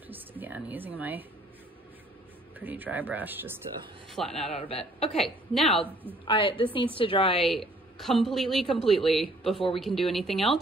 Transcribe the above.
Just again, using my pretty dry brush just to flatten that out a bit. Okay, now this needs to dry completely, completely before we can do anything else.